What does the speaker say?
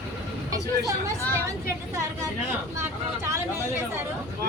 Thank you so much Revanth Reddy sir గారికి, మాకు చాలా మేలు చేశారు.